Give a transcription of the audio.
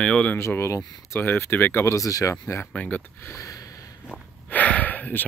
Ja, dann ist er wieder zur Hälfte weg. Aber das ist ja, ja, mein Gott. Ist